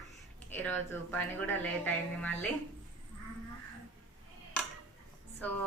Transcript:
ఈరోజు పని కూడా లేట్ అయింది మళ్ళీ. సో.